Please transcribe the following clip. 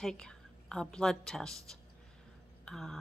Take a blood test.